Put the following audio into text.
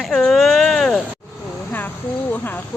เออโอ้หาคู่หาคู่